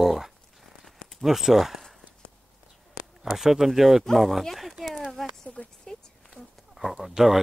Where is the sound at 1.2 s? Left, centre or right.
Centre.